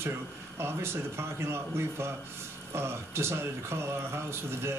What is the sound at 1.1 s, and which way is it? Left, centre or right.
A man's voice, right.